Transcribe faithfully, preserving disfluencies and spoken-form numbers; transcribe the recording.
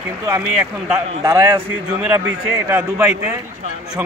কিন্তু আমি এখন দাঁড়ায় আছি জুমেরা বিচে, এটা দুবাইতে।